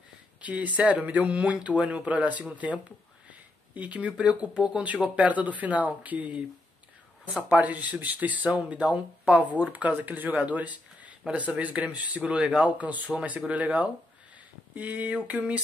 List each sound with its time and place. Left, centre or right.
0.4 s speech: right
3.3 s a sound: right
4.6 s speech: right
5.0 s speech: right
7.5 s speech: right
9.5 s speech: right